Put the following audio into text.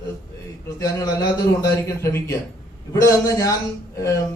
ക്രിസ്ത്യാനികളല്ലാത്തവരും ഉണ്ടായിരിക്കാൻ ശ്രമിക്കുക. ഇവിടെ നിന്ന് ഞാൻ